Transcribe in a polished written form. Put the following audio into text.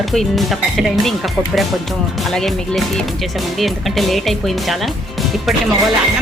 వరకు ఇంత పచ్చడి అయింది. ఇంకా కొబ్బరి కొంచెం అలాగే మిగిలేసి ఉంచేసామండి, ఎందుకంటే లేట్ అయిపోయింది చాలా. ఇప్పటికే మగవాళ్ళు అన్నం.